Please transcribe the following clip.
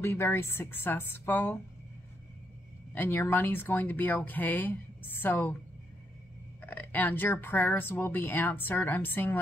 Be very successful and your money's going to be okay. So, and your prayers will be answered. I'm seeing.